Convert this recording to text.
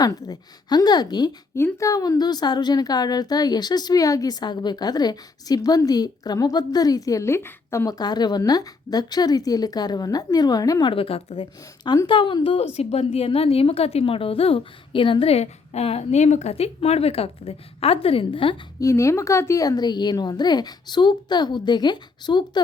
ಕಾಣ್ತದೆ. ಹಾಗಾಗಿ ಇಂಥ ಒಂದು ಸಾರ್ವಜನಿಕ ಆಡಳಿತ ಯಶಸ್ವಿಯಾಗಿ ಸಾಗಬೇಕಾದ್ರೆ ಸಿಬ್ಬಂದಿ ಕ್ರಮಬದ್ಧ ರೀತಿಯಲ್ಲಿ ತಮ್ಮ ಕಾರ್ಯವನ್ನು ದಕ್ಷ ರೀತಿಯಲ್ಲಿ ಕಾರ್ಯವನ್ನು ನಿರ್ವಹಣೆ ಮಾಡಬೇಕಾಗ್ತದೆ. ಅಂಥ ಒಂದು ಸಿಬ್ಬಂದಿಯನ್ನು ನೇಮಕಾತಿ ಮಾಡೋದು ಏನಂದರೆ ನೇಮಕಾತಿ ಮಾಡಬೇಕಾಗ್ತದೆ. ಆದ್ದರಿಂದ ಈ ನೇಮಕಾತಿ ಅಂದರೆ ಏನು ಅಂದರೆ ಸೂಕ್ತ ಹುದ್ದೆಗೆ ಸೂಕ್ತ.